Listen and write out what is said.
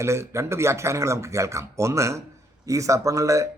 അതിൽ രണ്ട് വ്യാഖ്യാനങ്ങൾ നമുക്ക് കേൾക്കാം. ഒന്ന്, ഈ സർപ്പങ്ങളുടെ